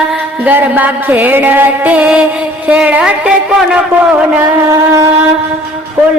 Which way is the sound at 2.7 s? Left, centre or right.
Right.